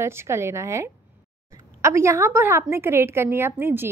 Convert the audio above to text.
Search कर लेना है। अब यहाँ पर आपने क्रिएट करनी है अपनी।